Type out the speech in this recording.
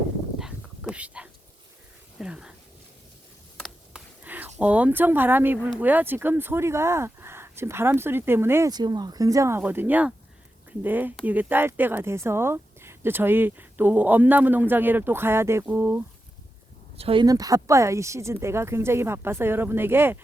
다 꺾읍시다. 여러분. 엄청 바람이 불고요. 지금 소리가 지금 바람 소리 때문에 지금 굉장하거든요. 근데 이게 딸 때가 돼서 이제 저희 또 엄나무 농장에를 또 가야 되고 저희는 바빠요. 이 시즌 때가 굉장히 바빠서 여러분에게.